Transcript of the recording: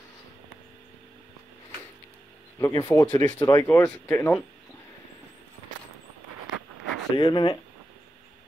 Looking forward to this today, guys. Getting on. See you in a minute.